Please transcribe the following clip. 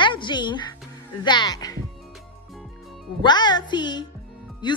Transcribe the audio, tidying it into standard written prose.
Alleging that Royalty, you